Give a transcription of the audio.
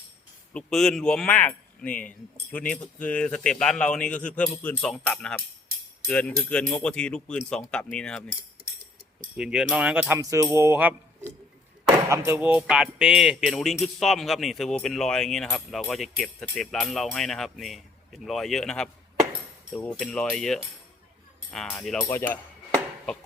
ลูกปืนหลวมมากนี่ ชุดนี้คือสเต็ปร้านเรานี่ก็คือเพิ่มลูกปืนสองตับนะครับ เกินคือเกินงบก็ทีลูกปืนสองตับนี้นะครับนี่ ลูกปืนเยอะนอกนั้นก็ทำ servo ครับ ทำ servo ปาดเปเปลี่ยน O-ring ชุดซ่อมครับนี่ servo เป็นรอยอย่างนี้นะครับ เราก็จะเก็บสเต็ปร้านเราให้นะครับ นี่เป็นรอยเยอะนะครับ servo เป็นรอยเยอะ เดี๋ยวเราก็จะ ประก